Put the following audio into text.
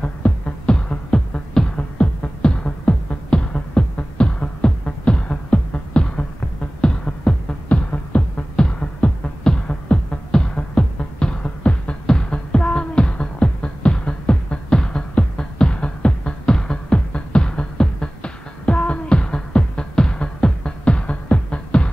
(no speech)